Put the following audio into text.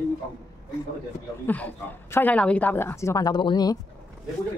ꯁ꯭ꯋꯥꯏ ꯁ꯭ꯋꯥꯏ ꯂꯥꯎꯋꯦ ꯇꯥꯕꯗ꯫ ꯁꯤꯁꯨ ꯃꯄꯥꯟ ꯌꯥꯎꯗꯕ ꯎꯜꯅꯤ꯫